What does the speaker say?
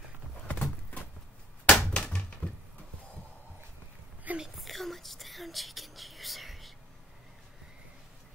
That made so much sound, chicken juicers.